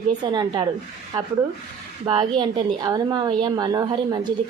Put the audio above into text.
చెప్పేసి అని అంటాడు. అప్పుడు బాగి అంటుంది, అవును మామయ్య, మనోహరి మంచిది.